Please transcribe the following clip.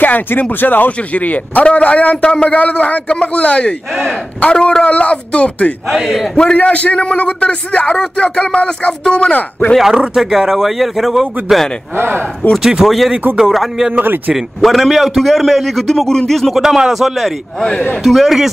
Aan jirin bulshada haw shirshiriyeen. Arooda ayaantaa magaalada waxaan ka maqlaayey carruuraa la afduubtay, wariyaashiina ma lagu daray sidii carruurtii oo kale maaliska afduubana. Wixii carruurta gaara waayeelkana waa u gudbaane. Uurjiif hooyadii ku gowracan miyaad maqli jirin? Warna miyaw tugeer meeliika duma guruntiisma ku dhamaada soo leeri tugeerkiis.